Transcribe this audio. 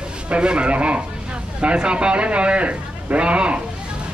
都要买了吼。来300拢有咧，无啊吼。